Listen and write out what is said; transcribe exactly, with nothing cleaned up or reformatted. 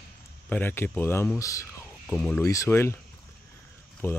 Para que podamos, como lo hizo Él, podamos.